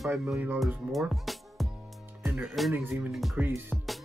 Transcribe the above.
$5 million more, and their earnings even increased.